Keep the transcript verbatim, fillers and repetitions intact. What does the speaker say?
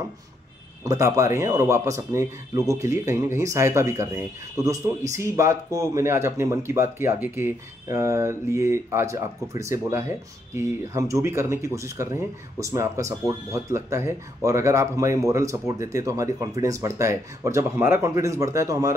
बता पा रहे हैं और वापस अपने लोगों के लिए कहीं ना कहीं सहायता भी कर रहे हैं। तो दोस्तों, इसी बात को मैंने आज अपने मन की बात के आगे के लिए आज आपको फिर से बोला है कि हम जो भी करने की कोशिश कर रहे हैं उसमें आपका सपोर्ट बहुत लगता है और अगर आप हमारे मोरल सपोर्ट देते हैं तो हमारी कॉन्फिडेंस बढ़ता है और जब हमारा कॉन्फिडेंस बढ़ता है तो हमारा।